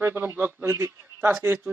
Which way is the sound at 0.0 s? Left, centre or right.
Right.